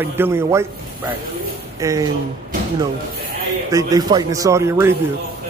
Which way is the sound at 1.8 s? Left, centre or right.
Centre.